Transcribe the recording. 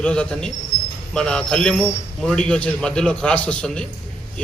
ఈరోజు అతన్ని మన కల్లెము మురుడికి వచ్చేది మధ్యలో క్రాస్ వస్తుంది.